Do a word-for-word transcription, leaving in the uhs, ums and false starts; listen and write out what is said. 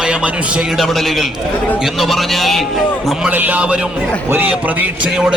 മനുഷ്യ ഇടപെടലുകൾ എന്ന് പറഞ്ഞാൽ നമ്മളെല്ലാവരും വലിയ പ്രതീക്ഷയോടെ.